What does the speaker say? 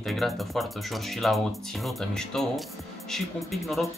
Integrată foarte ușor și la o ținută mișto și cu un pic noroc.